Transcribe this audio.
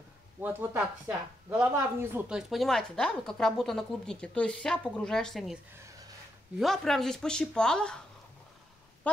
Вот так вся. Голова внизу. То есть, понимаете, да, вот как работа на клубнике. То есть вся погружаешься вниз. Я прям здесь пощипала.